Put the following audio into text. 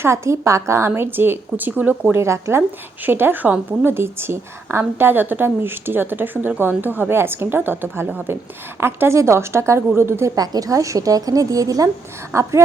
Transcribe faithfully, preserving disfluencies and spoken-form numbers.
সাথেই পাকা আমের যে কুচিগুলো করে রাখলাম সেটা সম্পূর্ণ দিচ্ছি। আমটা যতটা মিষ্টি, যতটা সুন্দর গন্ধ হবে, আইসক্রিমটাও তত ভালো হবে। একটা যে দশ টাকার গুঁড়ো দুধের প্যাকেট হয় সেটা এখানে দিয়ে দিলাম। আপনারা।